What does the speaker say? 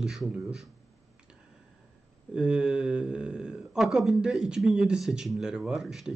Oluyor. Akabinde 2007 seçimleri var. İşte.